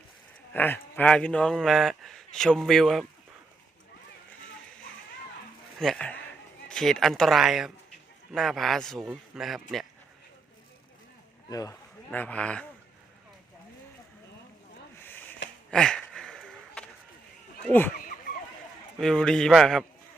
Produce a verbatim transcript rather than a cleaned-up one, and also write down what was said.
อ่ะพาพี่น้องมาชมวิวครับ เนี่ย เขตอันตรายครับ หน้าผาสูงนะครับ เนี่ย ดูหน้าผา อ่ะ อู้ วิวดีมากครับ